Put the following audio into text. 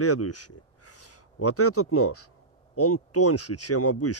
Следующий. Вот этот нож, он тоньше, чем обычный.